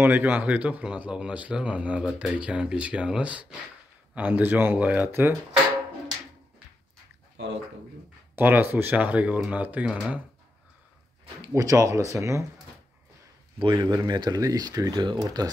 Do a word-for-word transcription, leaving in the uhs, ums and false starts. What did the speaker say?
Alaykum ahli YouTube, hurmatli obunachilar. Mana navbatdagi kam pechkamiz Andijon viloyati Qorasuv shahriga o'rnatdik. Mana o'choqlisini bo'yi bir metrli, ikkita uyni o'rtasida.